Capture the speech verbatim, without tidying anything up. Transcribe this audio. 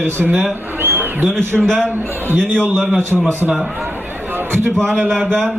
İçerisinde dönüşümden yeni yolların açılmasına, kütüphanelerden.